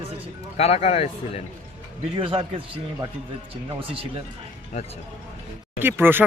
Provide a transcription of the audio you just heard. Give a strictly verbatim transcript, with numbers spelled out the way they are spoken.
কারা কারা এসেছিলেন? বিডিও সাহেবকে চিনি, বাকিদের চিনি না, ওসি ছিলেন। আচ্ছা। কি প্রশাসন?